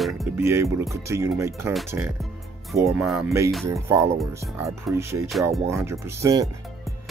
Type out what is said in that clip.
To be able to continue to make content for my amazing followers. I appreciate y'all 100%.